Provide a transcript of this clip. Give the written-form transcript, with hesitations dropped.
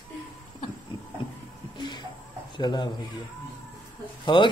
चला भैया। हो।